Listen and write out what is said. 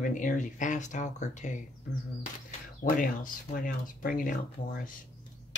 Energy, fast talker too. Mm-hmm. What else? What else? Bring it out for us.